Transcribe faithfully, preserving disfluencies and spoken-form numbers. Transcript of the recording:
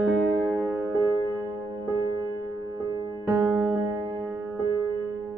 (no speech)